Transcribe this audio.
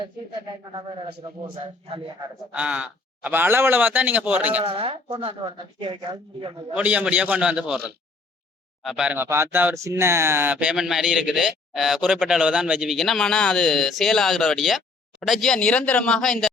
Season time வேற இடத்துல போடுறது. அப்ப அளவளவா தான் நீங்க போடுறீங்க. கொண்டு வந்து விற்க வைக்காது முடிய முடிய முடிய கொண்டு வந்து போடுறது. பாருங்க, பார்த்தா ஒரு சின்ன பேமெண்ட் மாதிரி இருக்குது. குறிப்பிட்ட அளவு தான் வச்சு விற்கணும். ஆனா அது சேல் ஆகுறபடிய தொடர்ச்சியா நிரந்தரமாக இந்த.